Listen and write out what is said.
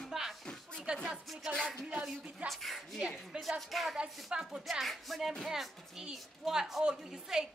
マークプリカジャスプリカラズ未来を指さす。 Yeah 目指すパラダイスでバンポダン。 My name M-E-Y-O-U You say.